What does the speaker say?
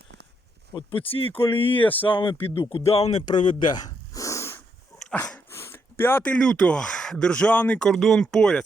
От по цій колії я саме піду, куди вони приведе. 5 лютого, державний кордон поряд.